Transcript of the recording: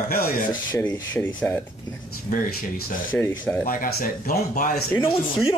Hell yeah. It's a shitty, shitty set. It's a very shitty set. Shitty set. Like I said, don't buy this. You know what's? You